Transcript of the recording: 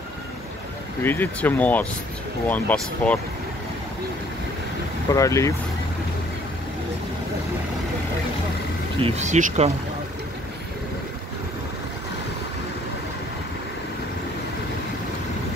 Видите мост? Вон Босфор. Пролив. KFC-шка.